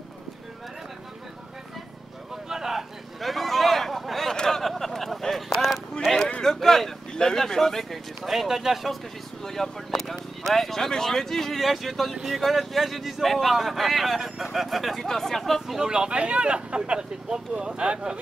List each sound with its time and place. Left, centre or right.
2.5 s vehicle: centre
3.2 s a sound: centre
6.4 s vehicle: centre
7.2 s a sound: centre
9.4 s speech: centre
15.6 s speech: centre
15.9 s speech: right